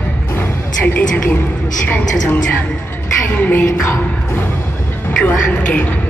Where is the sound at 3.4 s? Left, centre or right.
Left.